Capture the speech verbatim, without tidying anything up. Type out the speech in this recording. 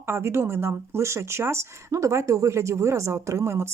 А відомий нам лише час. Ну, давайте у вигляді вираза отримаємо.